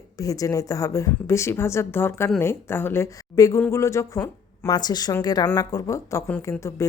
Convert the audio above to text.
ভেজে নিতে হবে। বেশি ভাজার দরকার নেই, তাহলে বেগুনগুলো যখন মাছের সঙ্গে রান্না করব তখন কিন্তু।